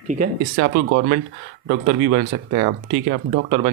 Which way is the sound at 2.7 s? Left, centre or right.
Right.